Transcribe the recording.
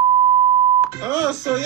Oh, so.